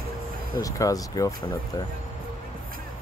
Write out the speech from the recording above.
There's Coz's girlfriend up there.